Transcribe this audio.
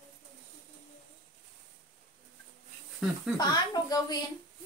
Paano gawin?